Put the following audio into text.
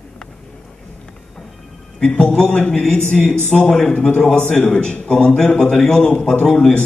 Підполковник міліції Соболєв Дмитро Васильович, командир батальйону патрульної.